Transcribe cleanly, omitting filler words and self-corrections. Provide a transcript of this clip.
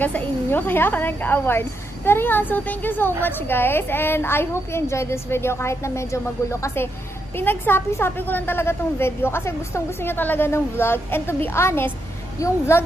Sa inyo, kaya ako nagka-award. Pero yan, so thank you so much, guys. And I hope you enjoyed this video kahit na medyo magulo kasi pinagsapi-sapi ko lang talaga tong video kasi gustong-gusto niya talaga ng vlog. And to be honest, yung vlog